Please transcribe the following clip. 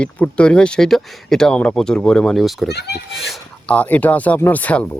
Foot তৈরি হয় সেইটা, এটাও আমরা প্রচুর পরিমাণে ইউজ করে থাকি। আর এটা আছে আপনার স্যালভো।